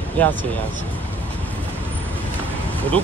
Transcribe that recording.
यहाँ से, यहाँ से। रुक।